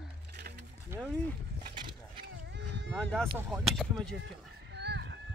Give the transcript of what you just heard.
نمی‌بینی؟ من دستم خالی چه که من جت کنم.